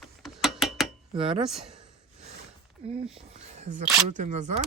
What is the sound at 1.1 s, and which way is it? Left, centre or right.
Speech, centre.